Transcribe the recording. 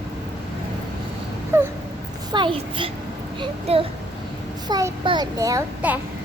ไฟ ดู ไฟเปิดแล้วแต่